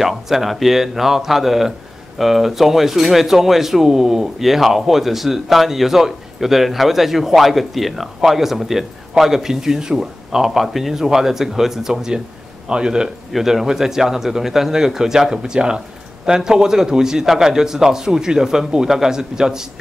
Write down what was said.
小在哪边，然后它的中位数，因为中位数也好，或者是当然你有时候有的人还会再去画一个点啊，画一个什么点？画一个平均数啊，把平均数画在这个盒子中间啊，有的人会再加上这个东西，但是那个可加可不加啦。但透过这个图，其实大概你就知道数据的分布大概是比较。